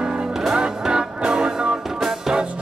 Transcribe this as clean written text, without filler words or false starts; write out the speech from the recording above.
I'm not going on to that.